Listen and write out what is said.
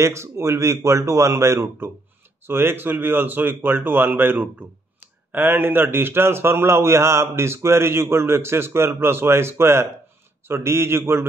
X will be equal to 1 by root 2. So x will be also equal to 1 by root 2. And in the distance formula we have d square is equal to x square plus y square. So d is equal to